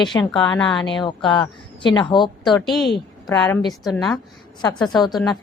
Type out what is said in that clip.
కానా అనే ఒక చిన్న హోప్ తోటి ప్రారంభిస్తున్నా, సక్సెస్ అవుతున్నా.